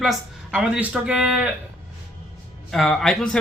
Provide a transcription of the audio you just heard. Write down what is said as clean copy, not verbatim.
Plus আমাদের স্টকে iPhone.